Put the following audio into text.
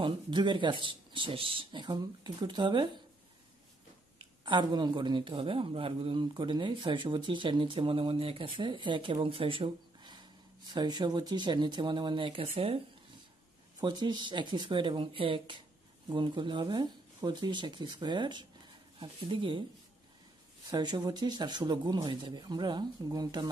এখন যোগের কাজ শেষ। এখন কি করতে হবে? আর গুণন করে নিতে হবে। আমরা আর গুণন করে নেই। 625 এর নিচে মনে মনে এক আছে, 1 এবং 625 এর নিচে মনে মনে এক আছে, 25 এক্স স্কোয়ার এবং 1 গুণ করলে হবে 25 এক্স স্কোয়ার। আর এদিকে 625 আর 16 গুণ হয়ে যাবে। আমরা গুণটা